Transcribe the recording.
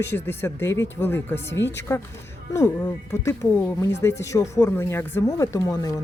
169 велика свічка. Ну, по типу, мені здається, що оформлення як зимове, тому вони.